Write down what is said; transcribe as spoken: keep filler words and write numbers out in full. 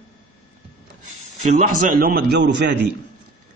في اللحظة اللي هم اتجاوروا فيها دي.